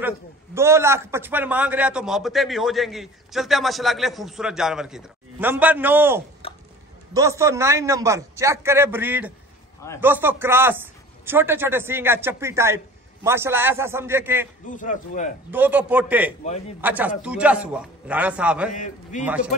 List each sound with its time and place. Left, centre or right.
0.6 s a man's voice: centre
6.4 s a sound: left
7.2 s a man's voice: centre
14.7 s a man's voice: left
15.5 s a man's voice: centre
16.4 s a man's voice: left
16.8 s a man's voice: centre
18.7 s a man's voice: left
19.2 s a man's voice: centre